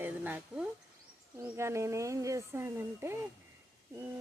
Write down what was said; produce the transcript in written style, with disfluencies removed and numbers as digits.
లేదు నాకు. ఇంకా నేనేం చేశానంటే.